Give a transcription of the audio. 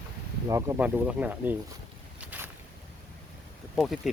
เราก็มาดูลักษณะนี่ พวกที่ติด